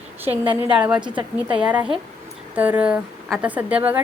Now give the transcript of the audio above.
शेंगदाणे डाळवाची चटणी तयार आहे. तर आता सध्या बघा.